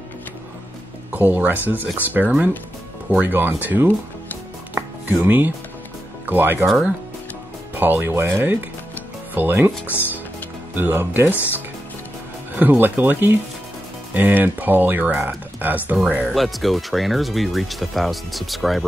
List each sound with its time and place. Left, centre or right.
1.1 s speech: right
5.2 s speech: right
7.7 s speech: right
16.3 s speech: centre